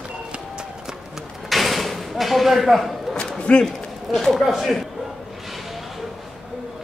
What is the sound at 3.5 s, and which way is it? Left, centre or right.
Speech, left.